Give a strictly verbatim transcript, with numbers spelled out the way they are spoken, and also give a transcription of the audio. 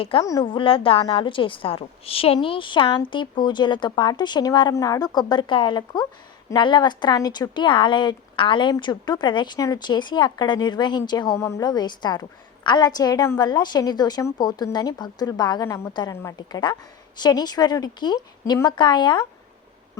నువ్వుల దానాలు చేస్తారు. శని శాంతి పూజలతో పాటు శనివారం నాడు కొబ్బరికాయలకు నల్ల వస్త్రాన్ని చుట్టి ఆలయ ఆలయం చుట్టూ ప్రదక్షిణలు చేసి అక్కడ నిర్వహించే హోమంలో వేస్తారు. అలా చేయడం వల్ల శని దోషం పోతుందని భక్తులు బాగా నమ్ముతారనమాట. ఇక్కడ శనీశ్వరుడికి నిమ్మకాయ.